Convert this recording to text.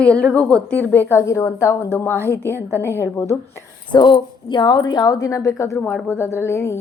ಎಲ್ರಿಗೂ ಗೊತ್ತಿರಬೇಕಾಗಿರುವಂಥ ಒಂದು ಮಾಹಿತಿ ಅಂತಲೇ ಹೇಳ್ಬೋದು. ಸೊ ಯಾವ ಯಾವ ದಿನ ಬೇಕಾದರೂ ಮಾಡ್ಬೋದು, ಅದರಲ್ಲಿ ಏನು.